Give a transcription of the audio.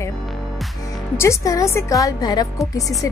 जिस तरह से काल भैरव को किसी से